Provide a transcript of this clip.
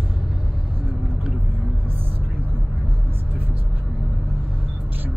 And then when I've got a view, the screen's gone blank. That's the difference between camera.